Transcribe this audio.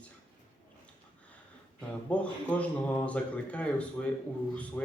Бог кожного закликає у своє.